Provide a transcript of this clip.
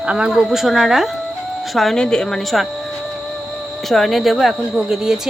আমার গোপু সোনারা শয়নে মানে শয়নে দেবো, এখন ভোগে দিয়েছি।